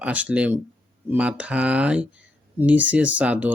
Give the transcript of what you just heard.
আসলে মাথায় নিচে চাদর।